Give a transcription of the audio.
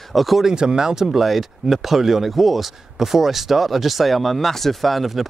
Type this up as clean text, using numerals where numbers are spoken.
According to Mount & Blade, Napoleonic Wars. Before I start, I'll just say I'm a massive fan of